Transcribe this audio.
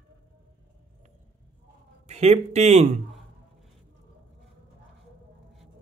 15.